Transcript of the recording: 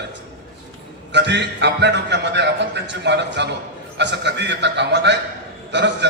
कधी आपल्या डोक्यामध्ये आपण त्यांचे मालक झालो असं कधी येता कामा नाही, तरच.